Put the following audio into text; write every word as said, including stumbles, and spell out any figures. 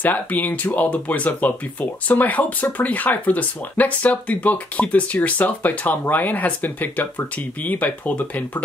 That being To All the Boys I've Loved Before. So my hopes are pretty high for this one. Next up, the book Keep This to Yourself by Tom Ryan has been picked up for T V by Pull the Pin Productions.